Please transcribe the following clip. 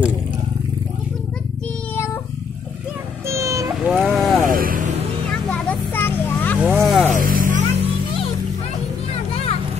Ini pun kecil. Kecil. Wow. Ini agak besar ya. Wow. Sekarang ini, nah ini ada.